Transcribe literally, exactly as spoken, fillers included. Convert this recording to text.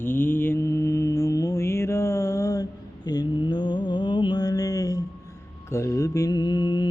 നീ എന്നും ഉയിരായി എന്നോമലേ കൽബിൻ.